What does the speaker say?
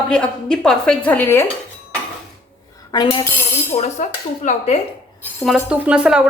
आपली अगदी परफेक्ट झालेली आहे. आणि मी आता वरून थोडंसं तूप लावते. तुम्हाला तूप नसेल आवडत.